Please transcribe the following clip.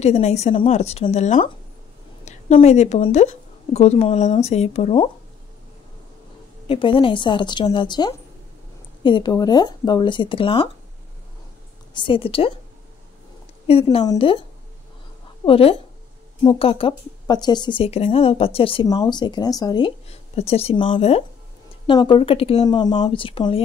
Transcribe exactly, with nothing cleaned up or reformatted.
இதை நைஸாக நம்ம அரைச்சிட்டு வந்துடலாம். நம்ம இதை இப்போ வந்து கோதுமை மாவில் தான் செய்ய போகிறோம். இப்போ இதை நைஸாக அரைச்சிட்டு வந்தாச்சு. இதை இப்போ ஒரு பவுலில் சேர்த்துக்கலாம். சேர்த்துட்டு இதுக்கு நான் வந்து ஒரு முக்கால் கப் பச்சரிசி சேர்க்குறேங்க. அதாவது பச்சரிசி மாவு சேர்க்குறேன். சாரி, பச்சரிசி மாவு. நம்ம கொழுக்கட்டைக்கெல்லாம் மா மாவு வச்சுருப்போம் இல்லையா?